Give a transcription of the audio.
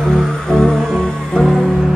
Oh, oh.